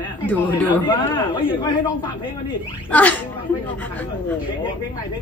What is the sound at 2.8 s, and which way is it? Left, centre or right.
Speech, centre.